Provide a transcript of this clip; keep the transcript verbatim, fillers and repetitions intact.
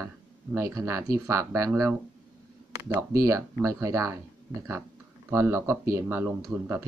ในขณะที่ฝากแบงก์แล้ว ดอกเบี้ยไม่ค่อยได้นะครับ เพราะเราก็เปลี่ยนมาลงทุนประเภ